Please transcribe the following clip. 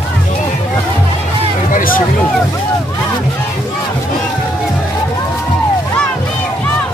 Everybody.